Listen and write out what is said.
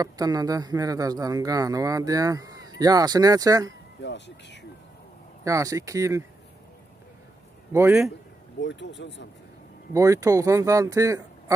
Gapdalynda Meret Aždaryň gany bar diýýär. Ýaşy näçe? Ýaşy 2 şu. Ýaşy 2 ýyl. Boýy? Boýy 90 santi. Boýy 90 santi.